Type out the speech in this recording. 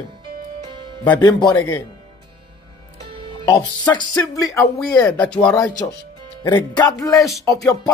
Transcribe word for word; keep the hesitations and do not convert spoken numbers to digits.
By being born again. Obsessively aware that you are righteous, regardless of your